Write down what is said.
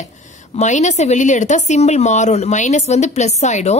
மைனஸை வெளியில எடுத்தா சிம்பிள் மாறும். மைனஸ் வந்து பிளஸ் ஆயிடும்.